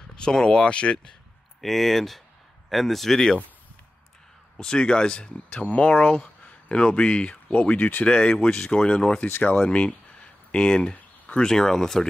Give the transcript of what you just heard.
So I'm gonna wash it and end this video. We'll see you guys tomorrow, and it'll be what we do today, which is going to the Northeast Skyline meet and cruising around the 30.